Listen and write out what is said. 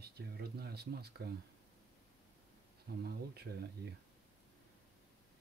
Родная смазка самая лучшая и.